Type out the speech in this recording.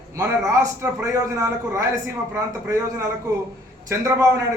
మన రాష్ట్ర ప్రయోజనాలకు, రాయలసీమ ప్రాంత ప్రయోజనాలకు చంద్రబాబు నాయుడు.